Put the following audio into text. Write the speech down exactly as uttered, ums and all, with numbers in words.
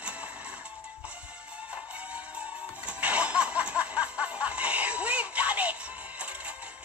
We've done it!